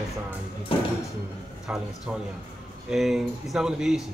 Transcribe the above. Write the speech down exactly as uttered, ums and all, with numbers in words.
In two weeks in Tallinn, Estonia. And it's not going to be easy.